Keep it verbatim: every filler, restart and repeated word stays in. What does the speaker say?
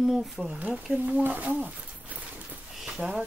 Mo for hooking moi up. Shout out.